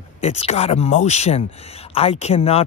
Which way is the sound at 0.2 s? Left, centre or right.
Centre.